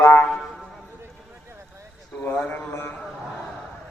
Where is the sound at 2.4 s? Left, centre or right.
Left.